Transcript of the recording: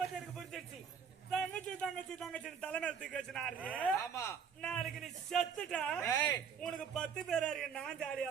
எனக்கு புரிஞ்சிருச்சு. தங்கச்சி தங்கச்சி தங்கச்சி தலைமையில தூக்கி வச்சு. ஆமா. நாளைக்கு நீ செத்துட்டா ஏய். உனக்கு 10 பேர் அறிய நான் ஜாலியா.